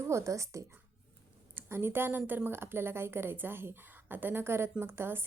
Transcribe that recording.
होत असते. आणि त्यानंतर मग आपल्याला काय करायचं आहे, आता नकारात्मकता असेल.